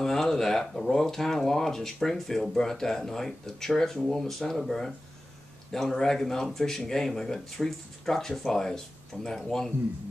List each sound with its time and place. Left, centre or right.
0.0 s speech: centre